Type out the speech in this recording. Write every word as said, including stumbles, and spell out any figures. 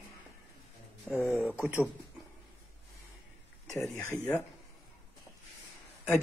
آه، كتب تاريخية.